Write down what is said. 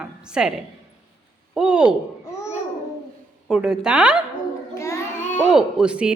సరే. ఊ ఉడుత, ఉ.